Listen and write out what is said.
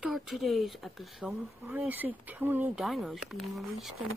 Start today's episode, we're going to see two new dinos being released in.